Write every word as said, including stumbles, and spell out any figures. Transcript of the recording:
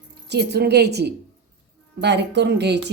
चेचून घ्यायची, बारीक करून घ्यायची.